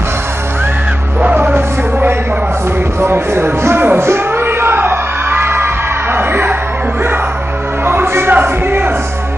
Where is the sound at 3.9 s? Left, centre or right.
Right.